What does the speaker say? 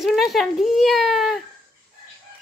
Es una sandía.